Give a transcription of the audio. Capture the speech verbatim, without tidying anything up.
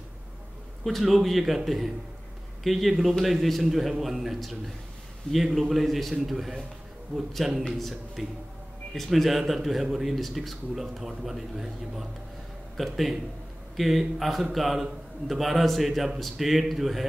कुछ लोग ये कहते हैं कि ये ग्लोबलाइजेशन जो है वो अननेचुरल है, ये ग्लोबलाइजेशन जो है वो चल नहीं सकती। इसमें ज़्यादातर जो है वो realistic school of thought वाले जो है ये बात करते हैं कि आखिरकार दोबारा से जब स्टेट जो है।